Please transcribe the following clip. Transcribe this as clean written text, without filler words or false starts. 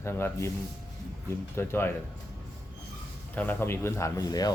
ช่างรัฐยิ้ม ยิ้มจ้อยๆเลย ช่างรัฐเขามีพื้นฐานมาอยู่แล้ว